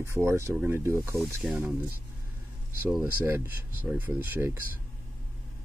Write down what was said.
4, so we're going to do a code scan on this SolisEdge. Sorry for the shakes.